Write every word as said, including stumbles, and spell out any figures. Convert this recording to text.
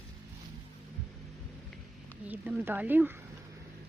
Їдемо далі.